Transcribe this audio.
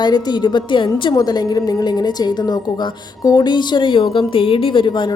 2025 മുതലെങ്കിലും നിങ്ങളിങ്ങനെ ചെയ്തു നോക്കുക. കോടീശ്വര യോഗം തേടി വരുവാനുള്ള.